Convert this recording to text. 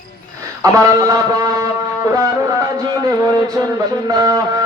আমার আল্লাহ পাক কোরআনুল মাজিদে বলেছেন, বান্দা।